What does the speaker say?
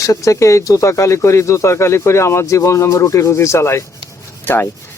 থেকে এই জুতা কালি করি, জুতা কালি করে আমার জীবন আমি রুটি রুজি চালাই। তাই।